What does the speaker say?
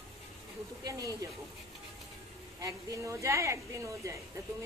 ভুতুকে নিয়ে যাব, একদিন ও যায় একদিন ও যায়। তা তুমি।